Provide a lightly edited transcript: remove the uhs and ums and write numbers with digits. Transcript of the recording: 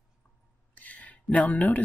Now notice